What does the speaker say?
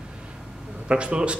Так что.